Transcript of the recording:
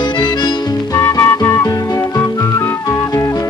(no speech)